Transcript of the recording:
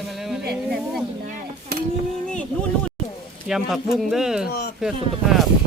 นี่แหละนี่แหละที่มันกินได้ นี่นี่นี่นี่นู่นนู่น ยำผักบุ้งเด้อเพื่อสุขภาพ